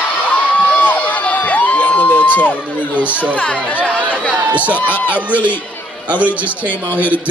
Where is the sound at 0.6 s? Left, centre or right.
Left.